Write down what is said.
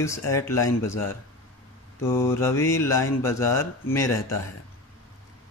At Line Bazaar. तो Ravi line बाज़ार में रहता है।